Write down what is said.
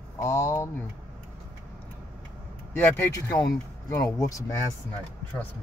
All new. Yeah, Patriots going to whoop some ass tonight. Trust me.